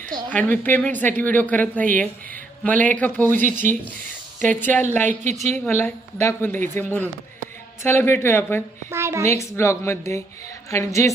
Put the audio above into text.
आणि मी पेमेंटसाठी व्हिडिओ करत नाही आहे. मला एका फौजीची त्याच्या लायकीची मला दाखवून द्यायचे म्हणून. चला, भेटूया आपण नेक्स्ट ब्लॉगमध्ये. आणि जे.